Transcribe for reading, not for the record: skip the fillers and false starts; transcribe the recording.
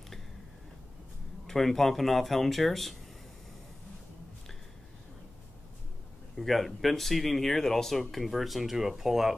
Twin Pompano helm chairs. We've got bench seating here that also converts into a pull-out